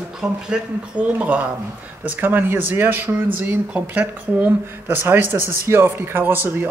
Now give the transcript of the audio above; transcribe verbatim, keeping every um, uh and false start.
Kompletten Chromrahmen. Das kann man hier sehr schön sehen, komplett Chrom. Das heißt, das ist hier auf die Karosserie.